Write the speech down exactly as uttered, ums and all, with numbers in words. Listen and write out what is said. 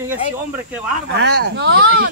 Ese hombre, qué bárbaro. Ah. No.